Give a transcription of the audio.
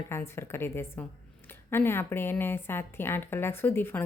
Transfer કરી દઈશું અને આપણે એને 7થી 8 કલાક સુધી.